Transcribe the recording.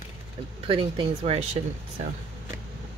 putting things where I shouldn't, so.